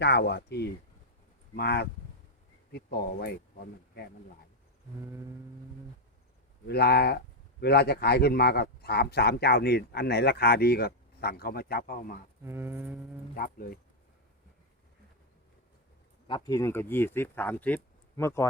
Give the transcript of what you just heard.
เจ้าอ่ะที่มาติดต่อไว้ตอนนั้นแค่มันหลาย อืม เวลาจะขายขึ้นมาก็ถามสามเจ้านี่ อันไหนราคาดีก็สั่งเขามาจับเข้ามา อืม จับเลย รับทีนึงก็20 30 เมื่อก่อน